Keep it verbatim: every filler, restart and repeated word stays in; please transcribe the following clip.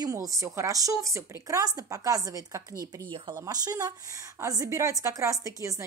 Мол, все хорошо, все прекрасно, показывает, как к ней приехала машина, а забирать как раз-таки, значит,